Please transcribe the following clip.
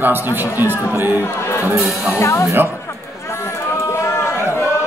Krásně všichni dneska tady na Holkově, jo?